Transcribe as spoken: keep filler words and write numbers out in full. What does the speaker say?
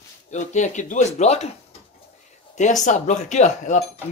Eu tenho aqui duas brocas. Tem essa broca aqui, ó, ela